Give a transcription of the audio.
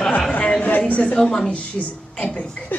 And he says, "Oh, mommy, she's epic."